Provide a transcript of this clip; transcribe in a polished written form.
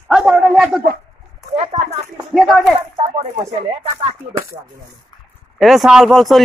এটা সাল বল।